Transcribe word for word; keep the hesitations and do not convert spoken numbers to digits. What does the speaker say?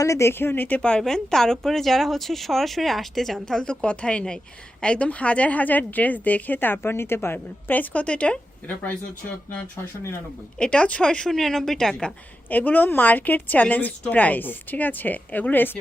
দেখেও নিতে পারবেন। তার উপরে যারা হচ্ছে সরাসরি আসতে চান তাহলে তো কথাই নাই, একদম হাজার হাজার ড্রেস দেখে তারপর নিতে পারবেন। প্রাইস কত এটার? এটা প্রাইস হচ্ছে আপনার ছয়শো নিরানব্বই। এটাও ছয়শো নিরানব্বই টাকা। এগুলো market challenge price, ঠিক আছে? এগুলো।